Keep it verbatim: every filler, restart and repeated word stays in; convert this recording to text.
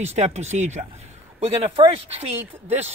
Step procedure. We're going to first treat this.